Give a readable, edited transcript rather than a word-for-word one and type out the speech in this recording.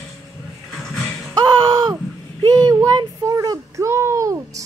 Oh! He went for the goat!